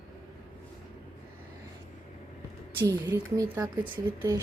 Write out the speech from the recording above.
Тігрік мій так і цвіте.